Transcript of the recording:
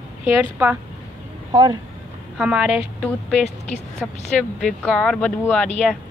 Hair spa और हमारे toothpaste की सबसे बेकार बदबू आ रही है।